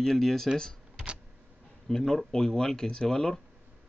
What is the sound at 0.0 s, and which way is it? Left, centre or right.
Speech, centre.